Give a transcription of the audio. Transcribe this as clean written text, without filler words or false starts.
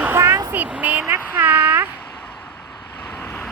กว้าง 10 เมตรนะคะ